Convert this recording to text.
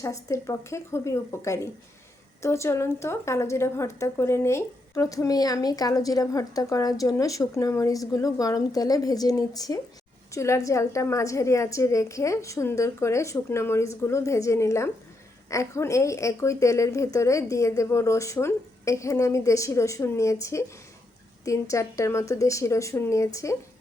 স্বাস্থ্যের পক্ষে খুবই উপকারী। তো চলুন তো কালোজিরা ভর্তা করে নেই। প্রথমেই আমি কালোজিরা ভর্তা করার জন্য শুকনো মরিচগুলো গরম তেলে ভেজে নিচ্ছি। চুলার জালটা মাঝারি আঁচে রেখে সুন্দর করে শুকনো মরিচগুলো ভেজে নিলাম। এখন এই একই তেলের ভেতরে দিয়ে দেব রসুন। এখানে আমি দেশি রসুন নিয়েছি, 3-4টার মতো দেশি রসুন নিয়েছি।